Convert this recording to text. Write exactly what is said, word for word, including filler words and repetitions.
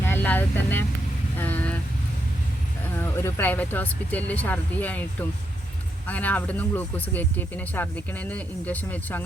ഞാൻ അല്ലാതെ തന്നെ ഒരു പ്രൈവറ്റ് ഹോസ്പിറ്റലിൽ ഛർദിയായിട്ടും അങ്ങനെ അവിടെ നിന്നും ഗ്ലൂക്കോസ് കയറ്റി, പിന്നെ ഛർദ്ദിക്കണതിന് ഇഞ്ചക്ഷൻ വെച്ചു.